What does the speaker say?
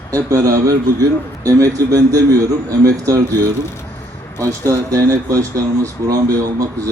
Hep beraber bugün emekli ben demiyorum, emektar diyorum. Başta dernek başkanımız Burhan Bey olmak üzere.